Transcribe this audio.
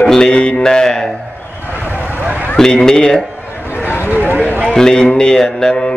លីណាលីនីលីនីនិង។